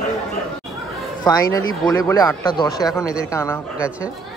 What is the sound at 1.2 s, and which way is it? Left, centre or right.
A man's voice, centre.